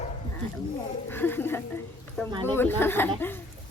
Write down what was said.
มาได้พี่น้องมาได้